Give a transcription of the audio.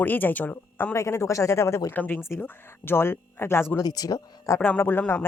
করেই যাই চলো। আমরা এখানে ঢোকার সাথে সাথে আমাদের welcome drinks দিল, জল আর গ্লাসগুলো দিচ্ছিল। তারপরে আমরা বললাম না, আমরা।